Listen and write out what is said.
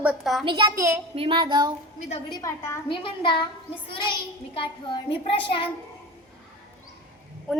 बत्ता. मी जाते. मी माधव. मी दगडी पाटा. मी मंदा. मी सुरई. मी काठवड. मी प्रशांत.